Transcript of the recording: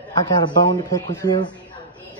I got a bone to pick with you.